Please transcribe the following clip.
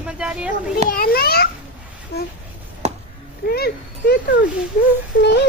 मजा आ रही है नहीं?